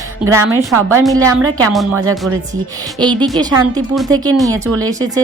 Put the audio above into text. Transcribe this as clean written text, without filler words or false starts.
গ্রামের সবাই মিলে আমরা কেমন মজা করেছি। এইদিকে শান্তিপুর থেকে নিয়ে চলে এসেছে।